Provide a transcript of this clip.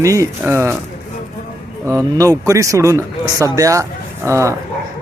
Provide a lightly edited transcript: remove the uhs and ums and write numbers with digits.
आणि नोकरी सोडून सध्या.